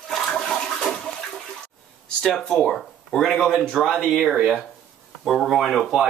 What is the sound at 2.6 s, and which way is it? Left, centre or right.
Speech, centre.